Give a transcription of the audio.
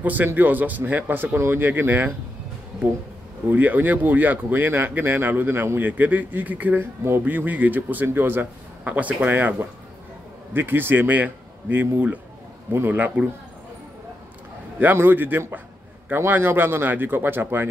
Kwụsị ndị ọzọ si na ha kpasịkwana onye gị na ya bụ onye bụ oriakụ gị, onye gị na ya na-alụ di na nwunye. Kedu ikikere ma ọ bụ ihu ị ga-eji kwụsị ndị ọzọ akpasịkwara ya agwa dịka isi eme ya n'ime ụlọ ma unu lakpuru? Ya mere o ji dị mkpa ka nwaanyị ọbụla nọ na di ka ọ kpachapụ anya.